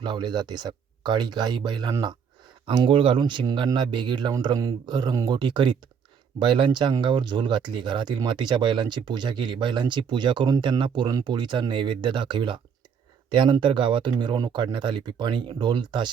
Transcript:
लावले जाते. सकाळी गाई बैलांना आंघोळ घालून शिंगांना बेगीड लावून रंगोटी करीत बैलांच्या अंगावर झूल घातली. घरातील मातीच्या बैलांची पूजा केली. बैलांची पूजा करून त्यांना पुरणपोळीचा नैवेद्य दाखविला. त्यानंतर गावातून मिरवणूक काढण्यात आली. पिपाणी, ढोल, ताशा.